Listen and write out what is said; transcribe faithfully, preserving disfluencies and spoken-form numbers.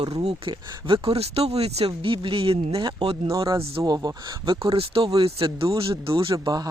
Руки використовуються в Біблії неодноразово, використовуються дуже-дуже багато.